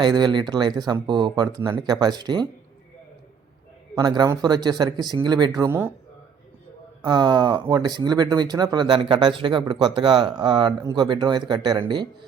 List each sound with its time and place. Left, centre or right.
0.0 s speech: centre
3.9 s speech: centre
7.0 s speech: centre